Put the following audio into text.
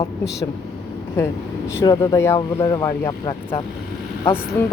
Çoğaltmışım. Şurada da yavruları var yapraktan. Aslında.